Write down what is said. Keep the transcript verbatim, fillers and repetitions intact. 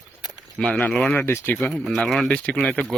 మాది నల్గొండ డిస్టిక్. నల్గొండ డిస్టిక్లో అయితే.